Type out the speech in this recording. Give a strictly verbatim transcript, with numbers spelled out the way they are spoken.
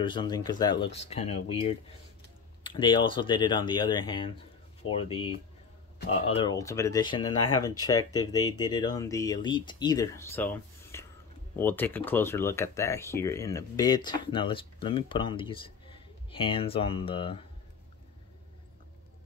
Or something, because that looks kind of weird. They also did it on the other hand for the uh, other Ultimate Edition, and I haven't checked if they did it on the Elite either, so we'll take a closer look at that here in a bit. Now let's let me put on these hands on the.